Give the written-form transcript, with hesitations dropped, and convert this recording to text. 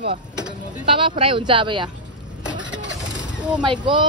तवा fry हुन्छ अब यहाँ। ओ my God.